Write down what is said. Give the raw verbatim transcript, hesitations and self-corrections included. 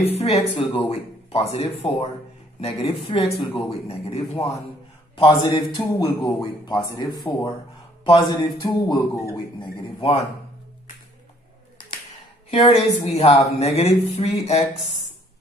three x will go with positive four, negative three x will go with negative one, positive two will go with positive four, positive two will go with negative one. Here it is, we have negative three x.